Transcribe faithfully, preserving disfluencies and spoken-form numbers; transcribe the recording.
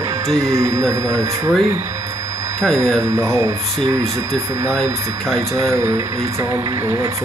D E eleven oh three. Came out in a whole series of different names, the Kato or Eton, all that sort.